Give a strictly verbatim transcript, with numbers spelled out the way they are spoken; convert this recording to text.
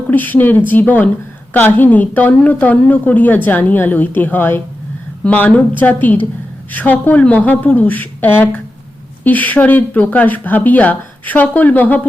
কৃষ্ণের জীবন কাহিনী তন্ন তন্ন করিয়া জানিয়া লইতে হয়। মানব জাতির সকল মহাপুরুষ এক ঈশ্বরের প্রকাশ ভাবিয়া সকল মহাপুরুষ।